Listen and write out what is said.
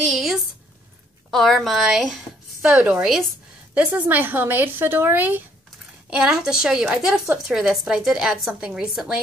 These are my Fauxdoris. This is my homemade Fauxdori, and I have to show you, I did a flip through this, but I did add something recently.